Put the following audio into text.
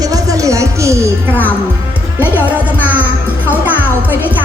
ว่าจะเหลือกี่กรัม และเดี๋ยวเราจะมาเขาน์ดาวน์ไปด้วยกัน